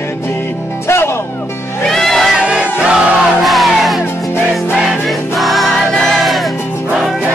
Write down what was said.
And me. Tell 'em! This land is your land. This land is my land. From